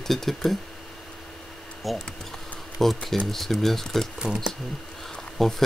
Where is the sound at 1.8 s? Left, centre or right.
Centre.